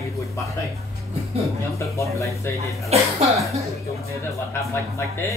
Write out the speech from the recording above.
រួចបាត់ហើយខ្ញុំទៅបនកន្លែងផ្សេងទៀតឥឡូវជួបជុំគ្នាទៅគាត់ថាមិនទេ។